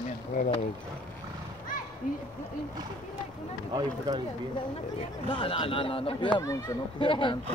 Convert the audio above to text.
Bueno, Oh, you forgot his beer. No, no pida mucho, no pida tanto.